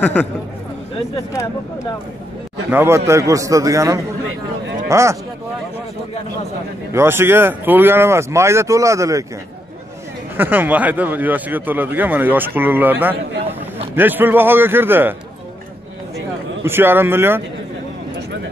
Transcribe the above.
Navbatdagi ko'rsatadiganim, ha? Yoshiga to'lgan emas, mayda to'ladi lekin. Mayda yoshiga to'ladigan mana yosh qulunlardan. Nech pul bahoga kirdi? 3,5 million.